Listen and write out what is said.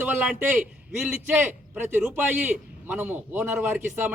వల్ల అంటే వీళ్ళిచ్చే ప్రతి రూపాయి మనము ఓనర్ వారికి ఇస్తామండి.